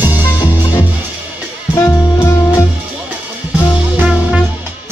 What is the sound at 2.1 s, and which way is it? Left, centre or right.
Music, left.